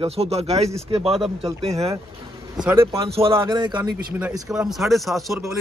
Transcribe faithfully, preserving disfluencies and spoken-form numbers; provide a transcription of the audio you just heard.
So guys इसके बाद हम चलते हैं साढ़े पाँच सौ वाला आ गया ना कानी पश्मीना, इसके बाद हम साढ़े सात सौ रुपये वाली।